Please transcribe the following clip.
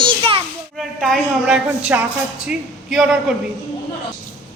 Time আমরা এখন চা খাচ্ছি। কি অর্ডার করবি?